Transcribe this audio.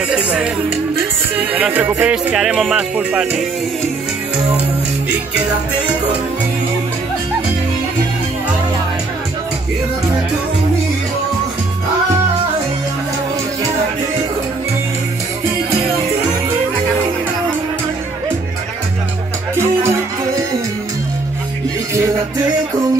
Chicos, pero no os preocupéis que haremos más pool parties. Y quédate conmigo. Quédate conmigo. Ay, amor, quédate conmigo. Y quédate conmigo. Quédate y quédate conmigo.